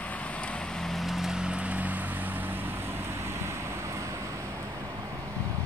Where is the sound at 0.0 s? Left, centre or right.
Left; by 4.5 s right.